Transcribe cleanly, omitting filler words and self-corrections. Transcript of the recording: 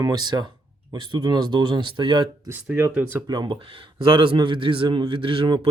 Ось тут у нас должен стояти оця плямба. Зараз ми відріжемо.